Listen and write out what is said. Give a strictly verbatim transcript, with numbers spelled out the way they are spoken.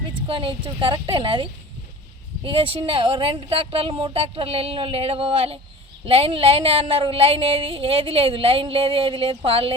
ఇచ్చుకొని ఇచ్చు కరెక్టేనా అది? ఇక చిన్న ఓ రెండు ట్రాక్టర్లు మూడు ట్రాక్టర్లు వెళ్ళిన వాళ్ళు ఏడపోవాలి? లైన్ లైన్ అన్నారు, లైన్ ఏది ఏది లేదు, లైన్ లేదు, ఏది లేదు, పాలు.